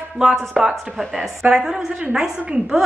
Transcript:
Lots of spots to put this. But I thought it was such a nice looking book.